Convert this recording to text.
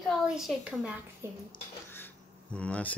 Probably should come back soon. Unless